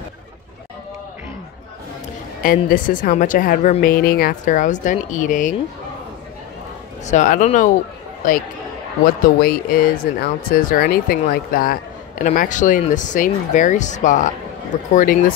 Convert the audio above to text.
And this is how much I had remaining after I was done eating. So I don't know what the weight is in ounces or anything like that. And I'm actually in the same very spot recording this.